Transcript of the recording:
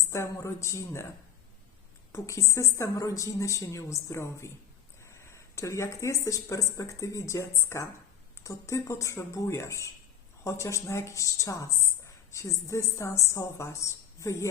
Systemu rodziny, póki system rodziny się nie uzdrowi. Czyli jak ty jesteś w perspektywie dziecka, to ty potrzebujesz chociaż na jakiś czas się zdystansować, wyjechać.